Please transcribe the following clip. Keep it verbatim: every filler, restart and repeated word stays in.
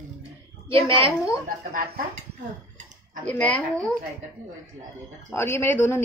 ये मैं हूँ, ये मैं हूँ और ये मेरे दोनों।